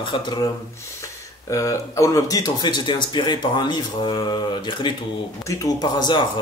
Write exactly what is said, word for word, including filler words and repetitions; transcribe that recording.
خاطر أول ما بديت, en fait, j'étais inspiré par un livre اللي قريته قريته par hasard.